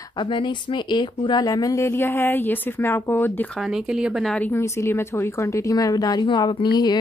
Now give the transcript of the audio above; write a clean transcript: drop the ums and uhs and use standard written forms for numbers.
अब मैंने इसमें एक पूरा लेमन ले लिया है। ये सिर्फ मैं आपको दिखाने के लिए बना रही हूँ, इसीलिए मैं थोड़ी क्वांटिटी में बना रही हूँ। आप अपनी